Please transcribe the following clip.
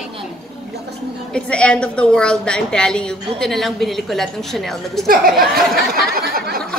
It's the end of the world na I'm telling you. Buti na lang binili ko lahat ng Chanel na gusto ko bilhin.